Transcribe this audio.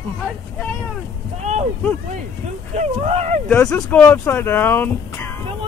I'm scared! Oh, wait, this is too high! Does this go upside down?